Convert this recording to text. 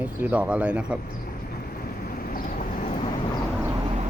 นี่คือดอกอะไรนะครับ